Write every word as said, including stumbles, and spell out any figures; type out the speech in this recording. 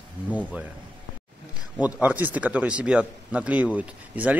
Новая. Вот артисты, которые себе наклеивают изоленту.